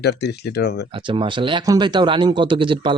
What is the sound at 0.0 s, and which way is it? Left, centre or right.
Speech, left.